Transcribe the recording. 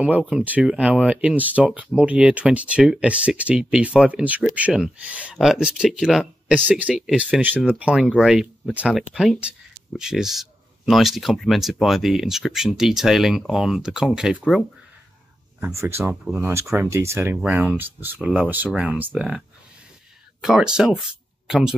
And welcome to our in-stock model year 22 S60 B5 Inscription. This particular S60 is finished in the pine grey metallic paint, which is nicely complemented by the inscription detailing on the concave grille, and for example the nice chrome detailing round the sort of lower surrounds there. Car itself comes with